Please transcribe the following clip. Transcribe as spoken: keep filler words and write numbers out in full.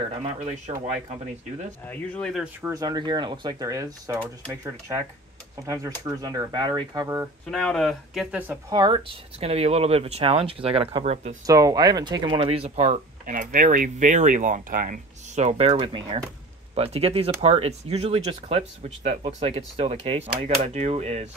I'm not really sure why companies do this. Uh, usually there's screws under here, and it looks like there is, so just make sure to check. Sometimes there's screws under a battery cover. So now to get this apart, it's gonna be a little bit of a challenge because I gotta cover up this. So I haven't taken one of these apart in a very, very long time, so bear with me here. But to get these apart, it's usually just clips, which that looks like it's still the case. All you gotta do is